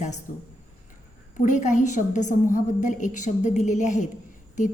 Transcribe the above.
असतो. पुढे काही शब्दसमूहाबद्दल एक शब्द दिलेले आहेत ते.